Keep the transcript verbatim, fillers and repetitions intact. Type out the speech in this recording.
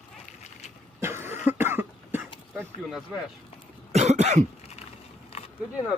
Статтю назвеш. Тоді.